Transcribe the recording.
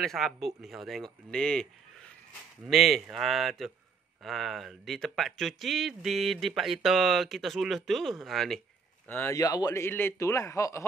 Sabuk ni, ha, tengok ni. Ni, ha tu. Ha, di tempat cuci, di tempat kito suluh tu. Ha, ni. Ha, yo awok lek ile tu lah. Hok.